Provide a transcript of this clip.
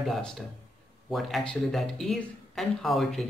Blaster, what actually that is and how it really